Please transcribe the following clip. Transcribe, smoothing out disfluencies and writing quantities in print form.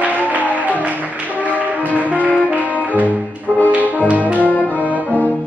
(no speech)